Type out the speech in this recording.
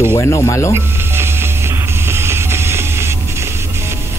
Bueno o malo.